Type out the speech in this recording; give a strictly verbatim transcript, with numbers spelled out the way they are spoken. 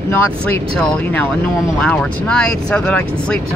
not sleep till, you know, a normal hour tonight so that I can sleep.